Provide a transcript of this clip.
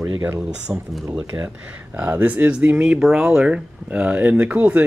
You got a little something to look at. This is the Mii Brawler, and the cool thing